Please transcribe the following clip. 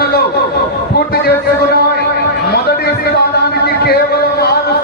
పూర్తి చేసుకున్నాయి. మొదటి స్థానానికి కేవలం 6.